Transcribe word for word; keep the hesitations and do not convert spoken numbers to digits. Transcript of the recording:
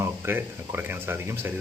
ഒക്കെ കുറയ്ക്കാൻ സാധിക്കും. ശരീരം.